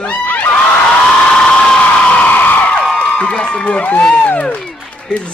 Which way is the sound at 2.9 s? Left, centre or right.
Left.